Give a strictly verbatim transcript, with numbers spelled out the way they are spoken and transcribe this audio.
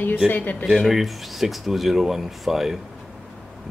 You say that the January sixth, two zero one five.